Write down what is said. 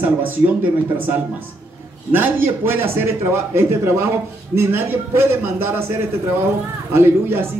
Salvación de nuestras almas. Nadie puede hacer este trabajo, ni nadie puede mandar a hacer este trabajo, aleluya, así.